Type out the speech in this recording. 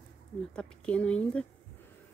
Tá pequeno ainda.